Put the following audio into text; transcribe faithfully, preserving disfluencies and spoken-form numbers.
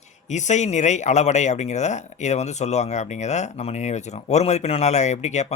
இசை நிறை அளபடை அப்படிங்கிறத இதை வந்து சொல்லுவாங்க அப்படிங்கிறத நம்ம நினைவு வச்சுக்கணும். ஒரு மதிப்பெண் வினால எப்படி கேட்பாங்க?